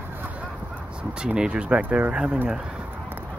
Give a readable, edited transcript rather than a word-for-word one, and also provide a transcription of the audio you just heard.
Some teenagers back there are having a